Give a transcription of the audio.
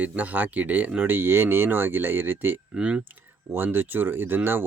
ಇದನ್ನ ಹಾಕಿಡಿ ನೋಡಿ, ಏನೇನೂ ಆಗಿಲ್ಲ ಈ ರೀತಿ. ಒಂದು ಚೂರು ಇದನ್ನು.